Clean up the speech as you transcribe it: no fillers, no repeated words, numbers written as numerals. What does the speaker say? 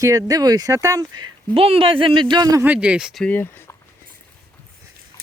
Дивись, а там бомба замедленного действия.